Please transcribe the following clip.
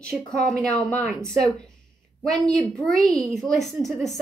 Calming our mind. So when you breathe, listen to the